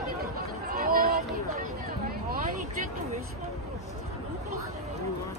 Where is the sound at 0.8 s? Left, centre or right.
Right.